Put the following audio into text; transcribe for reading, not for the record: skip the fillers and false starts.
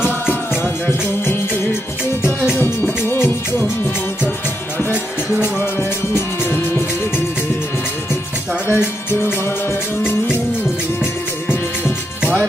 തലകുമ്പിട്ടു തരും പൂങ്കൊമ്പുകൾ തഴച്ചു വളരും ഇവിടെ, തഴച്ചു വളരും ഇവിടെ.